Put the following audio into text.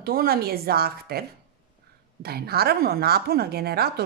To nam je zahtev da je naravno napon na generator.